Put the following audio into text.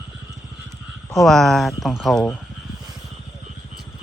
เพราะว่าต้องเข้า